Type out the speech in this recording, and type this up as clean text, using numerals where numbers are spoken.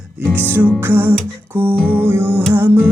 익숙한 고요함을.